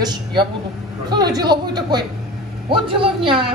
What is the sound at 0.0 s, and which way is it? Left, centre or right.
A woman's voice, centre.